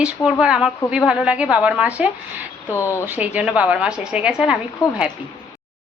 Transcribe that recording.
পরবো আর আমার খুবই ভালো লাগে বাবার মাসে, তো সেই জন্য বাবার মাস এসে গেছে আর আমি খুব হ্যাপি।